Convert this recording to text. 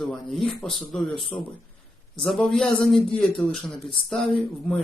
Їх посадові особи зобов'язані діяти лише на підставі в